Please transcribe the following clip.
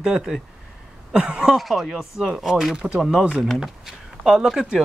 Dirty. Oh, you're so. Oh, you put your nose in him. Oh, look at you.